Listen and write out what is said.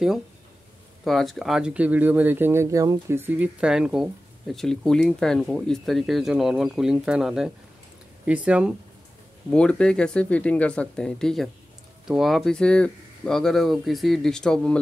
तो आज के वीडियो में देखेंगे कि हम किसी भी फ़ैन को, actually cooling fan को, इस तरीके के जो normal cooling fan आते हैं, इसे हम बोर्ड पे कैसे फिटिंग कर सकते हैं, ठीक है। तो आप इसे अगर किसी डेस्कटॉप।